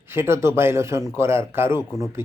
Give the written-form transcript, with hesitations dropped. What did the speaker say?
সেটা তো ভায়োলেশন করার কারো কোনো।